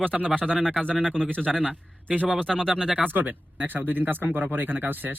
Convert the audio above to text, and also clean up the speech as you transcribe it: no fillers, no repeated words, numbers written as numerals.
অবস্থা, আপনার ভাষা জানে না, কাজ জানে না, কোনো কিছু জানে না। তো এইসব অবস্থার মধ্যে আপনি যা কাজ করবেন, এক সপ্তাহ 2 দিন কাজ কাম করার পরে এখানে কাজ শেষ।